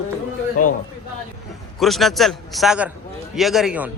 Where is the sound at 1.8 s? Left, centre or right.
Centre.